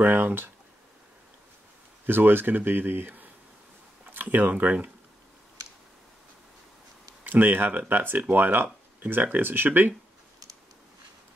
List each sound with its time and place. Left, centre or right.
0.0 s speech: right
2.0 s speech: right
7.2 s speech: right